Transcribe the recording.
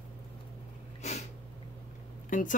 And